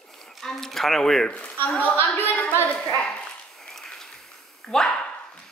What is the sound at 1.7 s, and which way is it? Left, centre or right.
Speech, left.